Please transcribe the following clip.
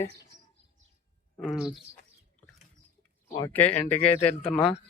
Okay, ఇంటికి అయితే వెళ్తున్నా.